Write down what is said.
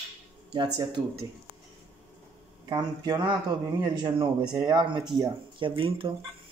Grazie a tutti. Campionato 2019, Serie Arm TIA. Chi ha vinto?